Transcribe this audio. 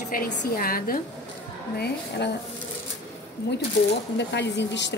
Diferenciada, né? Ela muito boa, com detalhezinho de strass.